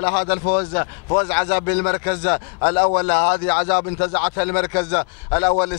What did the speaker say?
هذا الفوز، فوز عزاب بالمركز الأول. هذه عزاب انتزعتها المركز الأول.